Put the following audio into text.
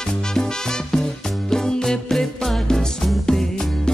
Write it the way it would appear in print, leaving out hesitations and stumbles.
Tú me preparas un té.